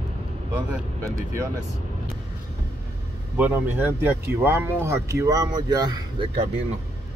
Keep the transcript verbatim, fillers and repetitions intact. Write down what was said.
Entonces, bendiciones. Bueno, mi gente, aquí vamos, aquí vamos ya de camino.